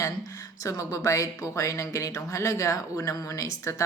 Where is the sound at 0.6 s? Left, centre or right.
Left.